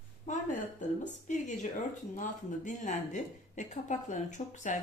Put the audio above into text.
Marmelatlarımız bir gece örtünün altında dinlendi ve kapaklarını çok güzel.